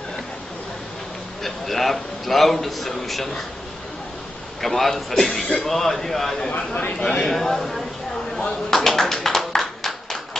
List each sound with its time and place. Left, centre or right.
1.4 s a man's voice: centre
4.6 s speech: centre
6.5 s speech: left
7.0 s speech: centre
8.6 s clapping: centre